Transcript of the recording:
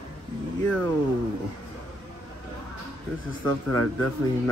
Yo, this is stuff that I definitely